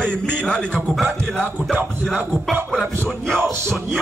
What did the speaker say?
Mila aleka kobatela, kotambwisela, kopambola biso nyonso.